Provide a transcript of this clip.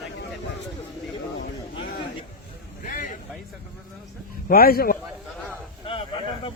Voice.